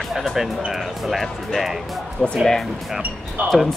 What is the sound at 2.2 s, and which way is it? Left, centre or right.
Speech, centre.